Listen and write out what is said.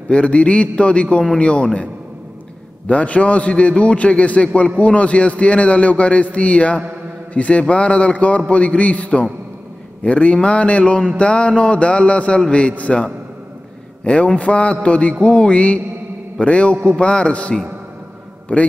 Per diritto di comunione. Da ciò si deduce che se qualcuno si astiene dall'Eucarestia, si separa dal corpo di Cristo e rimane lontano dalla salvezza. È un fatto di cui preoccuparsi.